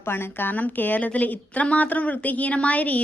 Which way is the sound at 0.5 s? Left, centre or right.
Left.